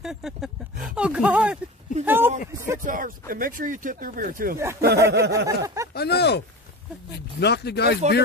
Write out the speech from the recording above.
Oh God! Help! 6 hours, and make sure you tip their beer too. I know. Knock the guy's beer.